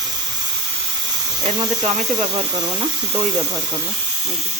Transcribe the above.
এর মধ্যে টমেটো ব্যবহার করব না, দই ব্যবহার করব। এই।